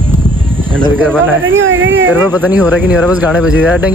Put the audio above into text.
And अभी गरबा ना है, गरबा पता नहीं हो रहा कि नहीं हो रहा, बस गाने बजे रहे हैं।